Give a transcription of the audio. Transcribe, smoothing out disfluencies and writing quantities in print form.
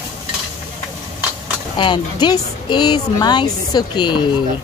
And this is my suki.